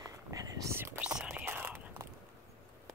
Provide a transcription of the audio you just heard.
And it's super sunny out.